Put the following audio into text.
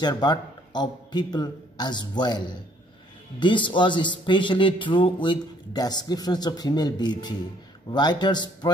But of people as well. This was especially true with descriptions of female beauty. Writers